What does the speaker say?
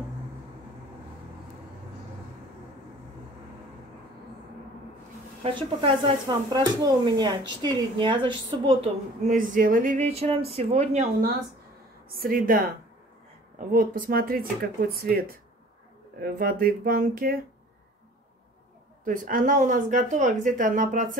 Хочу показать вам, прошло у меня 4 дня, значит, в субботу мы сделали вечером, сегодня у нас среда. Вот, посмотрите, какой цвет воды в банке. То есть она у нас готова где-то на процент.